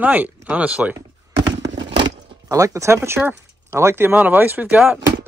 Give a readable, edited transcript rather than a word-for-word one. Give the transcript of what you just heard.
Night, honestly. I like the temperature. I like the amount of ice we've got.